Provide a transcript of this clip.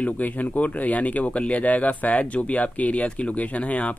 Location को यानी कि वो कर लिया जाएगा फैच, जो भी आपके एरियाज़ की लोकेशन है यहाँ।